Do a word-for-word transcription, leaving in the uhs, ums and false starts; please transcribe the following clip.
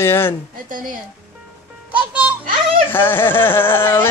Yan. Ito na yan. Ay!